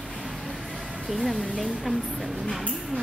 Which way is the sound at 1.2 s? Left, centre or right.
Centre.